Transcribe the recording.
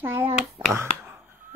잘랐어.